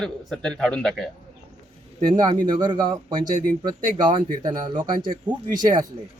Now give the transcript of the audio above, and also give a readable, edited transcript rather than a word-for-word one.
सत्तरीत हाडून दाखया. तेन्ना आमी नगरगांव पंचायतीन प्रत्येक गांवान फिरतना लोकांचे खूब विशय आसले.